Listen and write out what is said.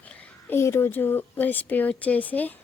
ఈరోజు రెసిపీ వచ్చేసి.